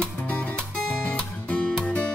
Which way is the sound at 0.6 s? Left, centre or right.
Left.